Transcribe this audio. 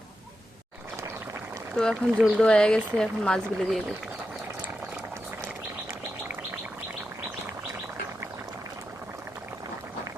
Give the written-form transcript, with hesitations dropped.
তো এখন ঝোল দেওয়া হয়ে গেছে, এখন মাছগুলো দিয়ে দিই।